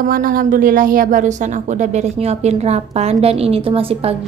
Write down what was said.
Teman, alhamdulillah ya, barusan aku udah beres nyuapin Rapan dan ini tuh masih pagi.